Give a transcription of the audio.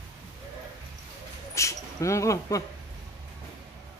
Come on, come on.